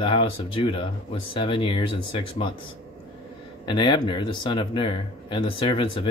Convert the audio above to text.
The house of Judah was 7 years and 6 months. And Abner the son of Ner and the servants of